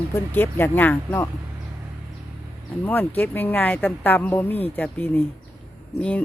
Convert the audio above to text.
เพิ่นเก็บยากๆเนาะ อันม่วนเก็บง่ายๆตำๆบ่มีจ้ะปีนี้ มี